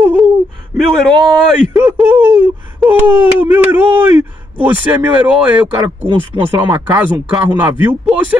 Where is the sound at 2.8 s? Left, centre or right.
Centre.